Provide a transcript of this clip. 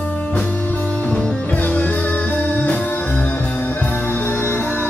Heaven.